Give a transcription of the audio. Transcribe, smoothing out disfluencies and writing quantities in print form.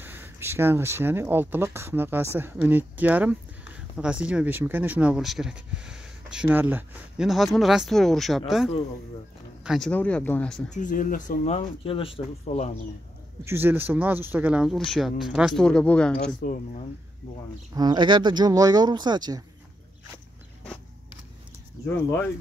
Pishgan g'isht, ya'ni oltiliq bunaqasi 12,5, bunaqasi 25 mikan, shunaqa bo'lishi kerak. Tushunarli. Endi hozir buni раствор ga urishyapti. Qanchadan uryapti donasini? 350 so'mdan kelishdi ustalar bilan. 350 so'mdan hozir ustakalarimiz urishyapti. Раствор ga bo'lgani uchun. Раствор bilan bo'lgani uchun. Ha, agarda jo'n loyga urilsa-chi? Jo'n loy.